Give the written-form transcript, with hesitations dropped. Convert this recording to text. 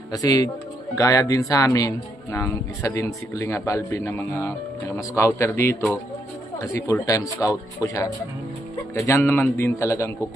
Kasi gaya din sa amin ng isa din si Kalingap Alvin ng mga scouter dito kasi full-time scout po siya. Kaya dyan naman din talagang.